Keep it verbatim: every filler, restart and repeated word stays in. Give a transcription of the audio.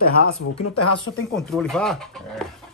Terraço, vô, que no terraço só tem controle, vá. É.